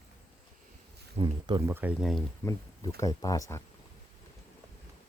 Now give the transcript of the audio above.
นี่ต้นบ่ใครใหญ่นี่มันอยู่ใกล้ป่าสัก